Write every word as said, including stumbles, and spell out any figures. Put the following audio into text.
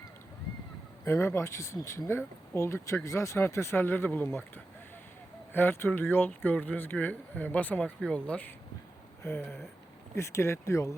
Meme bahçesinin içinde oldukça güzel sanat eserleri de bulunmakta. Her türlü yol gördüğünüz gibi basamaklı yollar, iskeletli yollar.